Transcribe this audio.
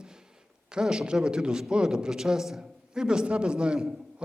Каже, що треба йти до сповіді, до причастя. Ми без тебе знаємо.